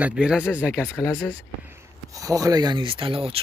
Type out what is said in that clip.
Berasiz, zakaz qilasiz. Xohlaganingizni tanlab olib.